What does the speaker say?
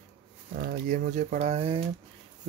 ये मुझे पड़ा है।